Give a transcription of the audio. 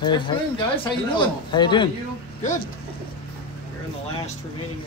Hey, Afternoon, guys. How you doing? How you doing? Good. You're in the last remaining.